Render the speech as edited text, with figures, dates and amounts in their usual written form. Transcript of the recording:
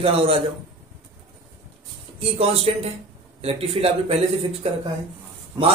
और आ जाओ, ई कांस्टेंट है, इलेक्ट्रिक फील्ड आपने पहले से फिक्स कर रखा है। मास।